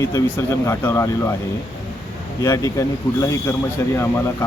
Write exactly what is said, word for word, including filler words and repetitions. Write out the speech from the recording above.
इथं विसर्जन घाटावर आलेलो आहे. या ठिकाणी कुठलाही कर्मचारी आम्हाला काम.